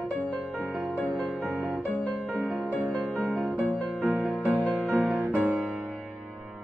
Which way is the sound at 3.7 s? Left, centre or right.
Right.